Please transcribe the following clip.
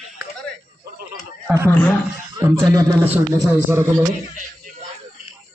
आपण या पंचांनी आपल्याला सोडण्याचा इशारा केला आहे.